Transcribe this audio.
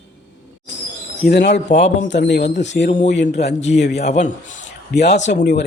இதனால் பாபம் தன்னை வந்து சேருமோ என்று அஞ்சிய அவன் வியாச முனிவரை.